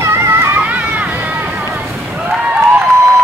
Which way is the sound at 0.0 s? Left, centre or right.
Right.